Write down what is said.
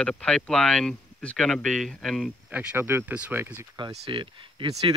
The pipeline is going to be, and actually I'll do it this way because you can probably see it. You can see